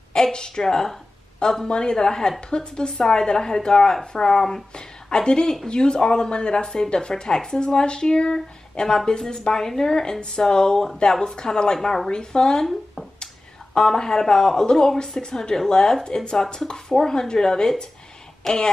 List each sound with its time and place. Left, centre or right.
0.1 s speech: centre
13.7 s speech: centre